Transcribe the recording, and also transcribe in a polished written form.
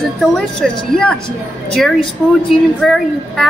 It delicious? Yes. Jerry's Foods, Eden Prairie, you